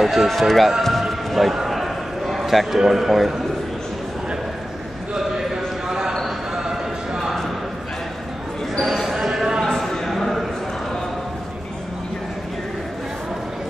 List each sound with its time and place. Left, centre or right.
0.0 s speech: centre
0.8 s basketball bounce: centre
2.2 s a man's voice: centre
5.9 s a sound: centre
8.8 s basketball bounce: centre
9.8 s a sound: centre